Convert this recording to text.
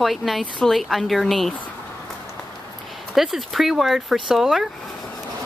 Quite nicely underneath. This is pre-wired for solar.